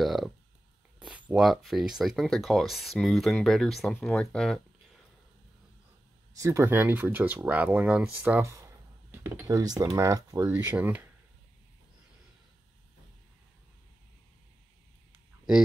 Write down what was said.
Flat face. I think they call it a smoothing bit or something like that. Super handy for just rattling on stuff. Here's the Mac version.